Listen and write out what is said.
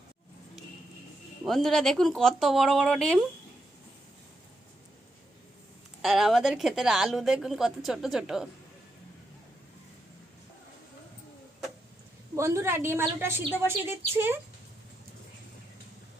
বন্ধুরা দেখুন কত বড় বড় ডিম, আর আমাদের ক্ষেতের আলু দেখুন কত ছোট ছোট। বন্ধুরা ডিম আলুটা সিদ্ধ বসিয়ে দিচ্ছি।